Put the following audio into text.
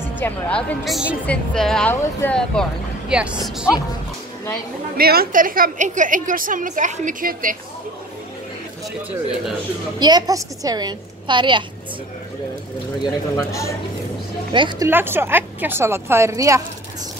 Gemma, I've been drinking since I was born. Yes. Nei, Mér vantar einhverja samloku ekki með kjöti. Pescatarian eða? Ég er pescatarian, það er rétt. Ok, við erum ekki reyktan lax. Reyktur lax og eggjasalat, það er rétt.